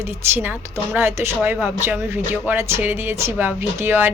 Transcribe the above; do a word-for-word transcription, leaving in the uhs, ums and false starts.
দিচ্ছি না। তো তোমরা হয়তো সবাই ভাবছো আমি ভিডিও করা ছেড়ে দিয়েছি বা ভিডিও আর।